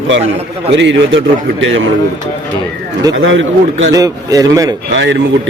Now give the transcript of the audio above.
പറഞ്ഞു ഒരു 28 റുപ്യ കിട്ടിയാൽ നമ്മൾ കൊടുക്കും. അത് അവർക്ക് കൊടുക്കാൻ. ഇത് എരുമയാണ്. ആ എരുമക്കുട്ടി.